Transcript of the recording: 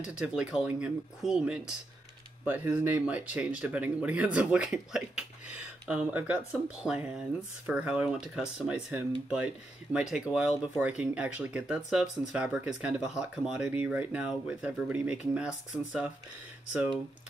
Tentatively calling him Coolmint, but his name might change depending on what he ends up looking like. I've got some plans for how I want to customize him, but it might take a while before I can actually get that stuff, since fabric is kind of a hot commodity right now with everybody making masks and stuff. So